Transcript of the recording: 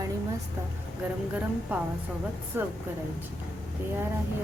आणि मस्त गरम गरम पावासोबत सर्व करायची. तयार आहे.